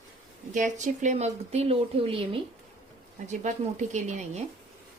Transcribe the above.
गॅसची फ्लेम अगदी लो ठेवली आहे मी, अजिबात मोठी केली नाही आहे.